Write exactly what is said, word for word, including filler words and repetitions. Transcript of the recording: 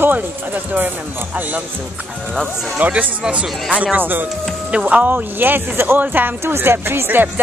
Hold it. I just don't remember. I love Zouk. I love Zouk. No, this is not Zouk. I know. The, the, oh yes, it's the old time two step, three step.